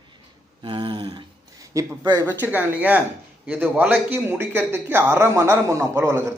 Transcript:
இப்போ வச்சுருக்காங்க இல்லைங்க, இது வளக்கி முடிக்கிறதுக்கு அரை மணி நேரம் பண்ணுவோம் பல் வளர்க்குறது.